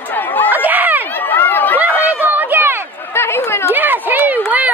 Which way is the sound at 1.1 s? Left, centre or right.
Left.